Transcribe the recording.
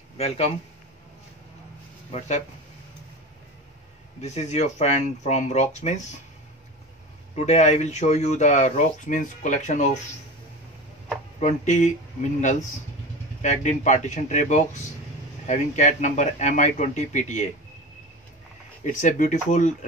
Welcome. What's up? This is your friend from Rocksmins. Today I will show you the Rocksmins collection of 20 minerals packed in partition tray box having cat number MI20 PTA. It's a beautiful